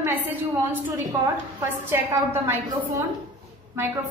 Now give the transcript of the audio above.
Message you wants to record, first check out the microphone.